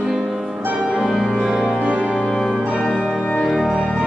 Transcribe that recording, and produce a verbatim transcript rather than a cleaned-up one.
(no speech)